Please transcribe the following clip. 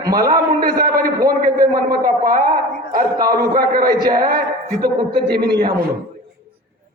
मला मुंडे साहेबांनी फोन केले, मन्मथाप्पा, अरे तालुका करायचे आहे, तिथं कुठं जमीन घ्या म्हणून.